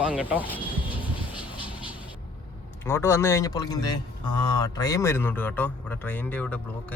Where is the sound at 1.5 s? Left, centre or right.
Centre.